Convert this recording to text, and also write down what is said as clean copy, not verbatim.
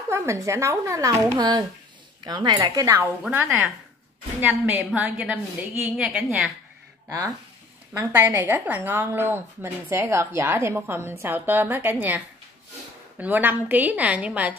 Mình sẽ nấu nó lâu hơn. Còn này là cái đầu của nó nè, nó nhanh mềm hơn cho nên mình để riêng nha cả nhà. Đó, măng tây này rất là ngon luôn. Mình sẽ gọt vỏ để một hồi mình xào tôm á cả nhà. Mình mua 5 kg nè, nhưng mà.